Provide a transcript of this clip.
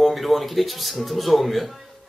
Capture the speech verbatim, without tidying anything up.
on bir ve on ikide hiçbir sıkıntımız olmuyor.